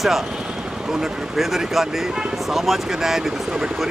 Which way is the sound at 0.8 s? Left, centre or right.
Centre.